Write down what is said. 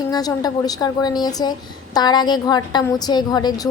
সিংহাসনটা পরিষ্কার করে নিয়েছে। তার আগে ঘরটা মুছে ঘরের।